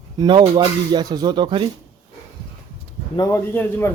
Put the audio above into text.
9 વાગી ગયા છે, જો તો ખરી, 9 વાગી ગયા ને. હજી મારે.